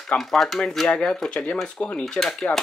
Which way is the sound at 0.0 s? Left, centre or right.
Centre.